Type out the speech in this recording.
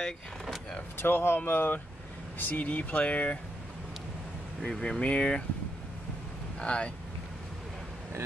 You have tow haul mode, CD player, rear view mirror. Hi.